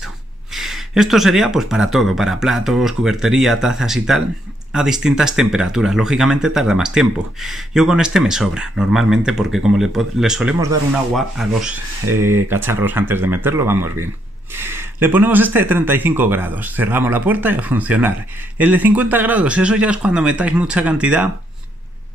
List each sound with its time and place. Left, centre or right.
0.0 s speech: centre